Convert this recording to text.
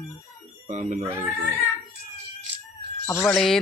പാമ്പിന്റെ വല കിട്ടുന്നത്. അപ്പോൾ വെളി.